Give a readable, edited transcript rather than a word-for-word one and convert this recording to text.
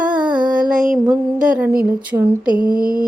ముందర నిలుచుంటే.